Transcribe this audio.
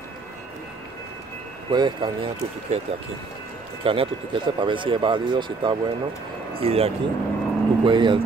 Puedes escanear tu tiquete aquí. Escanea tu tiquete para ver si es válido, si está bueno. Y de aquí tú puedes ir al